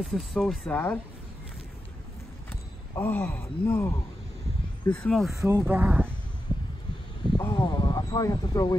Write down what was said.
This is so sad. Oh no. This smells so bad. Oh, I probably have to throw away.